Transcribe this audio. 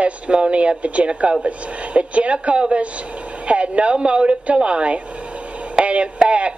Testimony of the Genicovas. The Genicovas had no motive to lie, and in fact,